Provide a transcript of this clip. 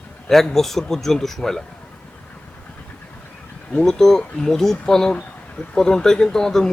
1 বছর পর্যন্ত সময় লাগে। মূলত মধু উৎপাদনটাই কিন্তু আমাদের।